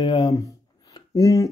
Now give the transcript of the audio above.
Un